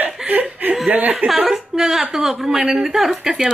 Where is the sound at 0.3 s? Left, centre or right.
Right.